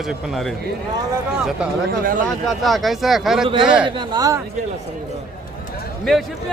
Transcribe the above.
చెప్పున్నారు ఇది జత. చాచా కైసే ఖైరత్? మేము.